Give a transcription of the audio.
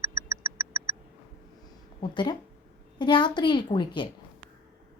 ഉത്തരം രാത്രിയിൽ കുളിക്കൽ.